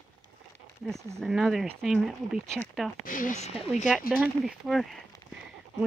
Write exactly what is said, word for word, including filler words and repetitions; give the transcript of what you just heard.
This is another thing that will be checked off the list that we got done before.